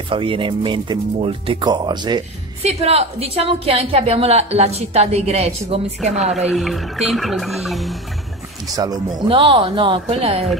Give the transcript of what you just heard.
Fa venire in mente molte cose. Sì, però diciamo che anche abbiamo la città dei Greci, come si chiamava il tempio di Salomone. No, no, quella è